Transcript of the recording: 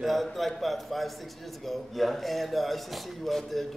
Like about 5-6 years ago. Yeah. And I used to see you out there.